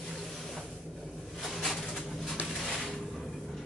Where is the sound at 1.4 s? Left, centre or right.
Centre.